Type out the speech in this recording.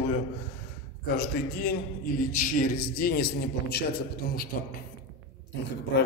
Каждый день или через день, если не получается, потому что, как правило,